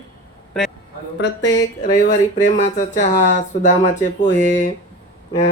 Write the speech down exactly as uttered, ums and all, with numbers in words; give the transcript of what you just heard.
प्रे प्रत्येक रविवारी प्रेमाचा चहा, सुदामाचे पोहे.